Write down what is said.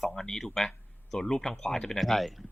สองอันนี้ถูกไหมส่วนรูปทางขวาจะเป็นอันนี้ ใช่